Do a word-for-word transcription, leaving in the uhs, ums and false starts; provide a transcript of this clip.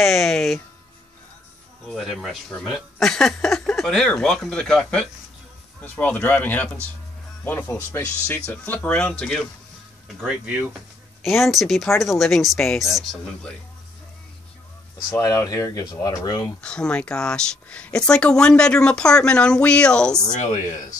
We'll let him rest for a minute. But here, welcome to the cockpit. This is where all the driving happens. Wonderful spacious seats that flip around to give a great view. And to be part of the living space. Absolutely. The slide out here gives a lot of room. Oh my gosh. It's like a one-bedroom apartment on wheels. It really is.